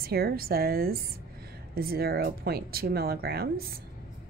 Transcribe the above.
Here says 0.2 milligrams.